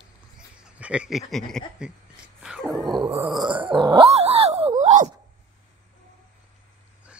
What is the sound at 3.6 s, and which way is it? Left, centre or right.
Dog, centre.